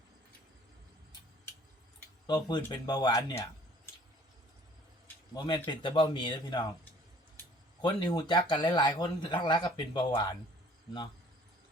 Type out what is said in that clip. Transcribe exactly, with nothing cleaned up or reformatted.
ตัวพื้นเป็นเบาหวานเนี่ย บ่แม่นเป็นแต่เบาหมีนะพี่น้อง คนที่หูจักกันหลายๆ คนรักๆก็เป็นเบาหวานเนาะ